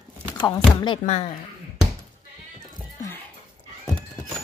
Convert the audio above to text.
ของสำเร็จมา